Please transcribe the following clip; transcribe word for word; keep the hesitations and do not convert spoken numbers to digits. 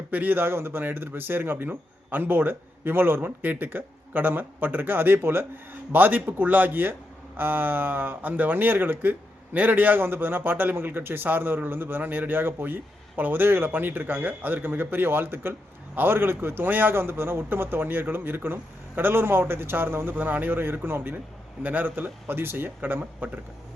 பெரியதாக வந்து பார்த்தீங்கன்னா எடுத்துகிட்டு போய் சேருங்க அப்படின்னு அன்போடு விமல்வர்மன் கேட்டுக்க கடமைப்பட்டிருக்கேன். அதே போல் பாதிப்புக்குள்ளாகிய அந்த வன்னியர்களுக்கு நேரடியாக வந்து பார்த்தீங்கன்னா பாட்டாளி மக்கள் கட்சியை சார்ந்தவர்கள் வந்து பார்த்தீங்கன்னா நேரடியாக போய் பல உதவிகளை பண்ணிட்டு இருக்காங்க. அதற்கு மிகப்பெரிய வாழ்த்துக்கள். அவர்களுக்கு துணையாக வந்து பார்த்தீங்கன்னா ஒட்டுமொத்த வன்னியர்களும் இருக்கணும். கடலூர் மாவட்டத்தை சார்ந்த வந்து பார்த்தீங்கன்னா அனைவரும் இருக்கணும் அப்படின்னு இந்த நேரத்தில் பதிவு செய்ய கடமைப்பட்டிருக்கேன்.